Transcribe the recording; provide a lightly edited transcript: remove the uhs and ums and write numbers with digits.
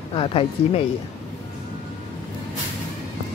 啊，提子味嘅。